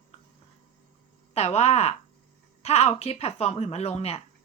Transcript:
แต่ว่า ถ้าเอาคลิปแพลตฟอร์มอื่นมาลงเนี่ย